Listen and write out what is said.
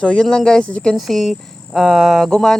So yun lang guys, as you can see, gumana.